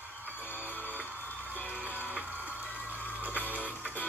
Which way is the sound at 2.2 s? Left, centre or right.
Right.